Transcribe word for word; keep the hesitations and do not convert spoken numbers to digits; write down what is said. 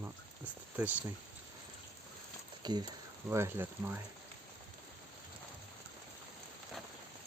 Естетичний такий вигляд має.